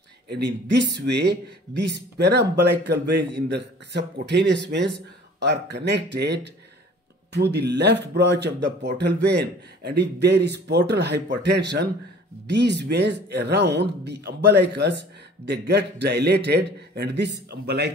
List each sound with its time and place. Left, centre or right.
0.3 s a man's voice: right